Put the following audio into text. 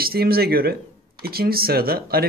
Geçtiğimize göre ikinci sırada.